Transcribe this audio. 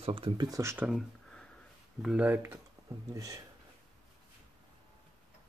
Auf dem Pizzastein bleibt und nicht.